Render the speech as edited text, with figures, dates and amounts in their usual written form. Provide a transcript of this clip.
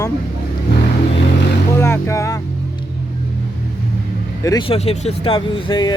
Polaka. Rysio się przedstawił, że